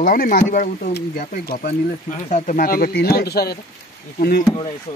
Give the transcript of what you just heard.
लाउने माथिबाट उतो घ्यापै घपानीले ठिक छ त माथिको टिनले। अनि।